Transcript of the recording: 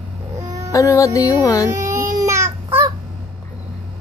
Ano, what do you want? Nako.